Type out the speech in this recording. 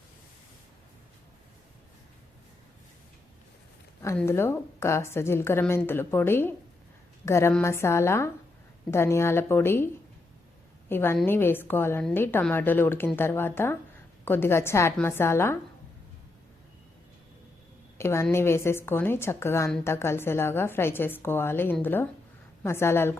అందులో కాస్త జీలకర్ర మెంతుల పొడి, గరం మసాలా, ధనియాల పొడి ఇవన్నీ వేసుకోవాలండి. టమాటోలు ఉడికిన తర్వాత కొద్దిగా చాట్ మసాలా ఇవన్నీ వేసేసుకొని చక్కగా అంతా కలిసేలాగా ఫ్రై చేసుకోవాలి. ఇందులో మసాలాలు.